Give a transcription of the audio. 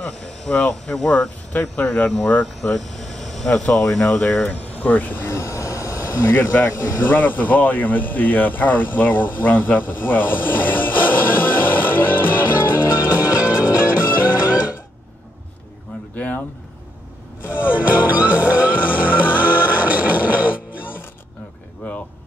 Okay, well, it works. The tape player doesn't work, but that's all we know there. And of course, if you get back, if you run up the volume, the power level runs up as well. So you run it down. Okay, well,